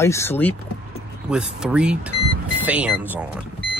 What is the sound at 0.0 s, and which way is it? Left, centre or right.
A man's voice, centre.